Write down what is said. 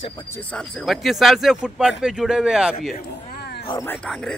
25 साल से। 25 साल से फुटपाथ पे जुड़े हुए हैं आप ये। और मैं कांग्रेस।